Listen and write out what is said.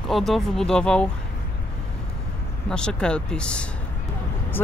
Odo wybudował nasze Kelpies.